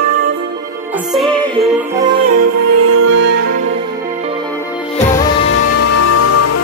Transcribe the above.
I see you everywhere.